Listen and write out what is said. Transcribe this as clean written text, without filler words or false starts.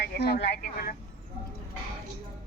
সব লাইটিং গুলো।